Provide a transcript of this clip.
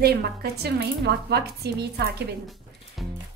Bak kaçırmayın. Vak Vak TV'yi takip edin.